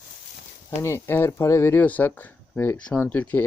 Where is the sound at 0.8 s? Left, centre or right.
Left.